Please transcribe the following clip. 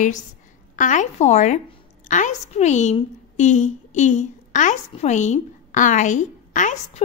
I for ice cream. E, E, ice cream. I, ice cream.